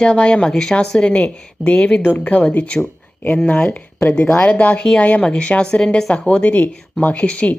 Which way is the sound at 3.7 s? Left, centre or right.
Left.